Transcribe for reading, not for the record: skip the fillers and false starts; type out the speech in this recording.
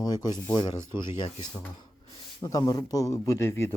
Якогось бойлера з дуже якісного. Ну, там буде відео.